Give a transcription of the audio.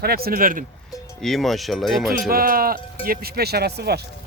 Hepsini verdim. İyi maşallah, iyi maşallah. 30'la 75 arası var.